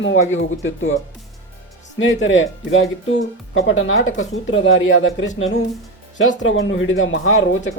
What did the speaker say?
ಹೋಗುತ್ತಿತ್ತು. ಸ್ನೇಹಿತರೆ, ಇದಾಗಿತ್ತು ಕಪಟ ನಾಟಕ ಸೂತ್ರಧಾರಿಯಾದ ಕೃಷ್ಣನು ಶಸ್ತ್ರವನ್ನು ಹಿಡಿದ ಮಹಾರೋಚಕ.